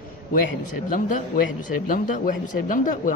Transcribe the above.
واحد وسالب لامدا، واحد وسالب لامدا، واحد وسالب لامدا.